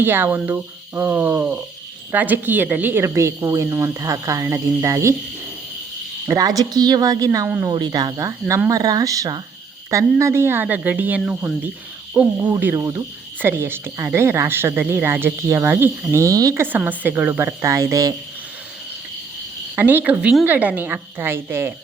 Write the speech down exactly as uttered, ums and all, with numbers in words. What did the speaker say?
ಆ ಒಂದು ರಾಜಕೀಯದಲ್ಲಿ ಇರಬೇಕು ಎನ್ನುವಂತಹ ಕಾರಣದಿಂದಾಗಿ ರಾಜಕೀಯವಾಗಿ ನಾವು ನೋಡಿದಾಗ ನಮ್ಮ ರಾಷ್ಟ್ರ ತನ್ನದೇ ಆದ ಗಡಿಯನ್ನು ಹೊಂದಿ ಒಗ್ಗೂಡಿರುವುದು ಸರಿಯಷ್ಟೇ. ಆದರೆ ರಾಷ್ಟ್ರದಲ್ಲಿ ರಾಜಕೀಯವಾಗಿ ಅನೇಕ ಸಮಸ್ಯೆಗಳು ಬರ್ತಾ ಇದೆ, ಅನೇಕ ವಿಂಗಡಣೆ ಆಗ್ತಾ ಇದೆ.